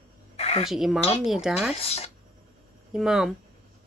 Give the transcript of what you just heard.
Is it your mom, your dad? Your mom.